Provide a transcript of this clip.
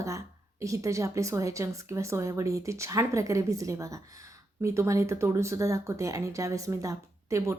बघा, इथं जे आपले सोया चंक्स किंवा सोयावडी आहे ते छान प्रकारे भिजले बघा. मी तुम्हाला इथं तोडूनसुद्धा दाखवते आणि ज्यावेळेस मी दाबते बोट.